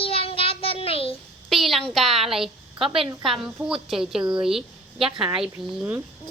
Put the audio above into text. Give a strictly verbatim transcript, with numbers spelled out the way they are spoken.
ตีลังกาตอนไหน ตีลังกาอะไร เขาเป็นคำพูดเฉยๆ ยักษ์หายผิง